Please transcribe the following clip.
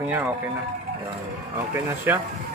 Niya, okay na. Ayan. Okay na siya.